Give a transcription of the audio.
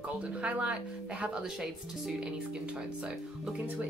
Golden Highlight. They have other shades to suit any skin tone, so look into it.